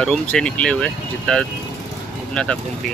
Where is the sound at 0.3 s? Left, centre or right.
Centre.